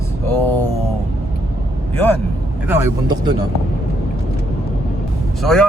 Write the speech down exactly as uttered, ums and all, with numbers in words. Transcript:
So, yun. Ito, may bundok dun, oh. So, yun.